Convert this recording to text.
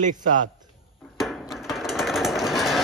एक साथ।